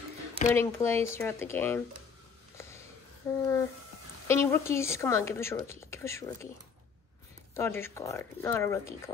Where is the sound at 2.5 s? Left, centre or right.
Centre.